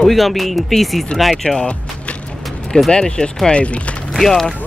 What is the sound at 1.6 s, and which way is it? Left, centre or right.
Music, left.